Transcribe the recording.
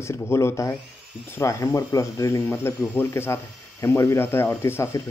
सिर्फ होल होता है, दूसरा hammer plus drilling मतलब कि होल के साथ हैमर भी रहता है, और तीसरा सिर्फ।